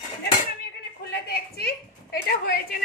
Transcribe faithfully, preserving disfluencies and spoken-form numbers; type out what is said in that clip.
দেখুন আমি এখানে খুলে দেখছি এটা হয়েছে।